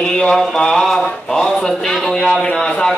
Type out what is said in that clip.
ओम मा ओम स्वस्ति तो या विनाशा।